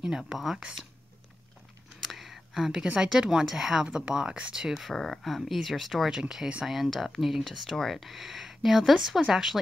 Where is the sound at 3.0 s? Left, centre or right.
Centre.